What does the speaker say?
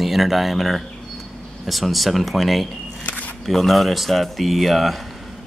The inner diameter, this one's 7.8. But you'll notice that the